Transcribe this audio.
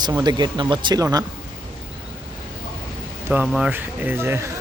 মধ্যে gate number ছিল না। তো আমার এই যে।